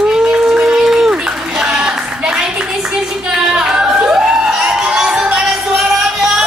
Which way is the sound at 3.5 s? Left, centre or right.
Right.